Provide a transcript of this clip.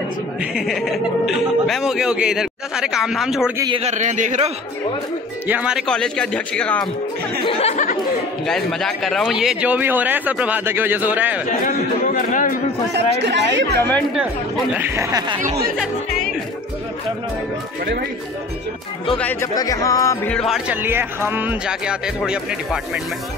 Ma'am okay okay, इधर सारे काम धाम छोड़ के ये कर रहे हैं, देख रहे हो, ये हमारे कॉलेज के अध्यक्ष का काम। गाइस मजाक कर रहा हूँ, ये जो भी हो रहा है सब प्रभात की वजह से हो रहा है। करना बिल्कुल सब्सक्राइब, कमेंट। तो गाइस जब तक यहाँ भीड़ भाड़ चल रही है, हम जाके आते हैं थोड़ी अपने डिपार्टमेंट में।